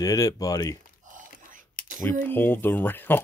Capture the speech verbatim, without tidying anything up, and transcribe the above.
Did it, buddy. Oh my We pulled the rail.